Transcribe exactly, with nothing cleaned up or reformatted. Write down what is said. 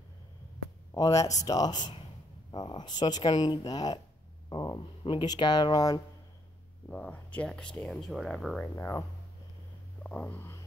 all that stuff. Uh, so it's gonna need that. Um, I just got it on the jack stands or whatever right now. Um,